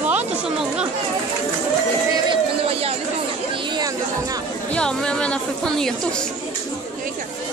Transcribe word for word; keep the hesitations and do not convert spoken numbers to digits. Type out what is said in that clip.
Var inte så många. Jag vet, men det var jävligt många. Det är ju ändå många. Ja, men jag menar för Panetoz. Ja, exakt.